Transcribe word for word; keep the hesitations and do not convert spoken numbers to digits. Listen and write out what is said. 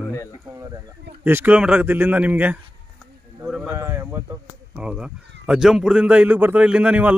ಎಷ್ಟು ಕಿಲೋಮೀಟ್ರ್ ಆಗುತ್ತೆ ಇಲ್ಲಿಂದ ನಿಮಗೆ? ಹೌದಾ? ಅಜ್ಜಂಪುರದಿಂದ ಇಲ್ಲಿಗೆ ಬರ್ತಾರೆ, ಇಲ್ಲಿಂದ ನೀವು ಅಲ್ಲಿ.